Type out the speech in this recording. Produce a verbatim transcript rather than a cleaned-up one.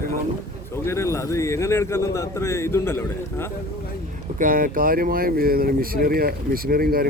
സൗകര്യമല്ല, അത് എങ്ങനെ എടുക്കാനെന്താ അത്ര ഇതുണ്ടല്ലോ ഇവിടെ. ആ? കാര്യമായ മെഷീനറി മെഷീനറിയും കാര്യങ്ങളും.